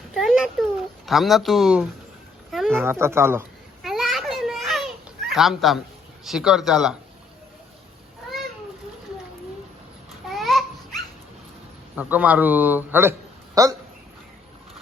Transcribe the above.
चल ना तू. थांब ना तू. थांब ना. हा, आता चालो. आला आता नाही. थांब थांब, शिकर त्याला. नको मारू. हडे चल.